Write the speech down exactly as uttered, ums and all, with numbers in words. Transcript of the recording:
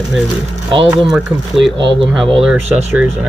Movie. All of them are complete. All of them have all their accessories and